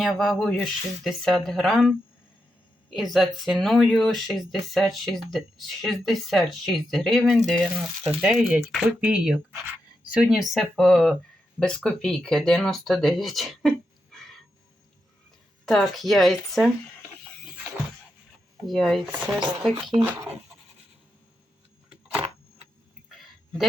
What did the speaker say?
Вагою 60 грам і за ціною 66 гривень 99 копійок. Сьогодні все по без копійки, 99. Так, яйця. Яйця ось такі.